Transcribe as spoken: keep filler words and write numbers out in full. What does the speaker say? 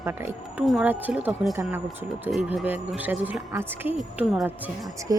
পাটা একটু নড়াচ্ছিল, তখনই কান্না করছিল। তো এইভাবে একদম স্ট্যাচু ছিল। আজকে একটু নড়াচ্ছে, আজকে।